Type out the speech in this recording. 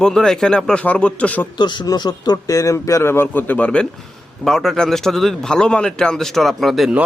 বন্ধুরা, এখানে আপনার সর্বোচ্চ 70 0 70 10 এম্পিয়ার ব্যবহার করতে পারবেন। 12টা ট্রানজিস্টর, যদি ভালো মানের ট্রানজিস্টর আপনাদের।